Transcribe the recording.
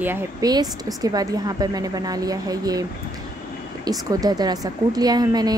लिया है पेस्ट। उसके बाद यहाँ पर मैंने बना लिया है ये, इसको दरदरा सा कूट लिया है मैंने।